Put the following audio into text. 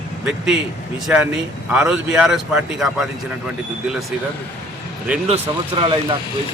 వ్యక్తి విషయాన్ని ఆ రోజు బీఆర్ఎస్ పార్టీకి ఆపాదించినటువంటి దుద్దిళ్ల శ్రీధర్ 2 సంవత్సరాలైంది ఆ కేసు.